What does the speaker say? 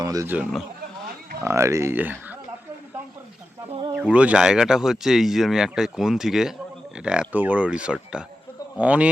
আমাদের জন্য। আর এই যে পুরো জায়গাটা হচ্ছে এই যে আমি একটা কোন থেকে এটা এত বড় রিসর্টটা অনেক।